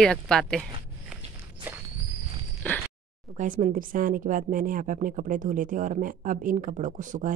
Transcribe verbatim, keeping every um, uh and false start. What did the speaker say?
रख पाते। तो गाइस मंदिर से आने के बाद मैंने यहाँ पे अपने कपड़े धो लिए थे और मैं अब इन कपड़ों को सुखा।